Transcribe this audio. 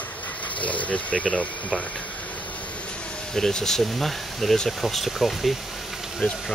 Although it is bigger up the back. There is a cinema, there is a Costa Coffee, there is.